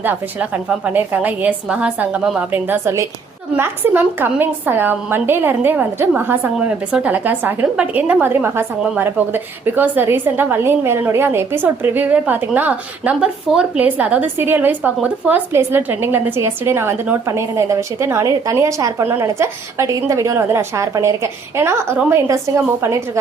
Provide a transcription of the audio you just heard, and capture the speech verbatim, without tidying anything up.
அஃபிஷியலாக கன்ஃபார்ம் பண்ணியிருக்காங்க. எஸ், மகா சங்கமம் அப்படின்னு தான் சொல்லி. மேக்ஸிமம் கம்மிங் மண்டேல இருந்தே வந்துட்டு மகா சங்கமம் எபிசோட் டெலிகாஸ்ட் ஆகிடும். பட் எந்த மாதிரி மகா சங்கமம் வரப்போகுது? Because ரீசெண்டாக வள்ளியின் வேலனுடைய அந்த எபிசோட் ப்ரிவியூவே பார்த்தீங்கன்னா நம்பர் ஃபோர் பிளேஸ்ல, அதாவது சீரியல் வைஸ் பார்க்கும்போது ஃபர்ஸ்ட் பிளேஸ்ல ட்ரெண்டிங்ல இருந்துச்சு. எஸ்டர்டே நான் வந்து நோட் பண்ணியிருந்தேன். இந்த விஷயத்தை நானே தனியாக ஷேர் பண்ணணும்னு நினைச்சேன். பட் இந்த வீடியோவில் வந்து நான் ஷேர் பண்ணியிருக்கேன். ஏன்னா ரொம்ப இன்ட்ரெஸ்டிங்காக மூவ் பண்ணிட்டு இருக்க.